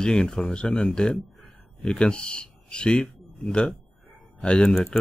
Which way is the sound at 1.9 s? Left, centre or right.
Centre.